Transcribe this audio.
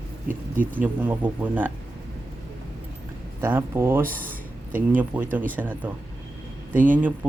Dito nyo po mapupuna. Tapos, tingnan nyo po itong isa na to. Tingnan nyo po.